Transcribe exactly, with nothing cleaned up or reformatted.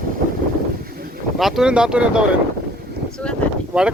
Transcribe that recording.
നാത്തൂനും നാത്തൂനും എന്താ പറയുന്നത്? സുഖം തന്നെ. വഴ.